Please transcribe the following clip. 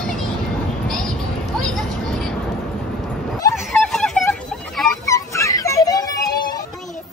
メイビー声が聞こえる。